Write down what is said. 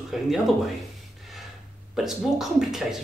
Going the other way. But it's more complicated.